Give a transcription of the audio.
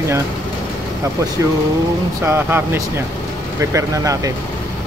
Niya. Tapos yung sa harness niya, repair na natin.